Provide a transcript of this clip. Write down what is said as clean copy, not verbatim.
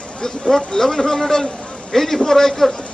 This port 1184 acres.